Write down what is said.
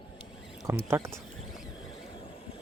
Контакт.